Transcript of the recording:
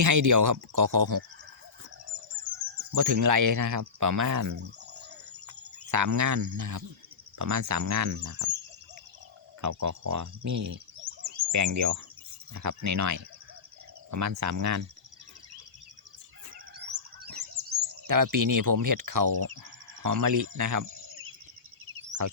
ให้เดียวครับกค6บ่ถึงไรนะครับ ประมาณ3งานนะครับ ประมาณ3งานนะครับ เขากคมี แปลงเดียว นะครับน้อยๆ ประมาณ3งาน แต่ว่าปีนี้ผมเฮ็ดเขา หอมมะลินะครับ